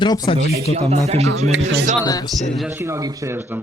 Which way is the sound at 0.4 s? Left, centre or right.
Right.